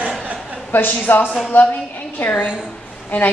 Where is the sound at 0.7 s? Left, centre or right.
Left.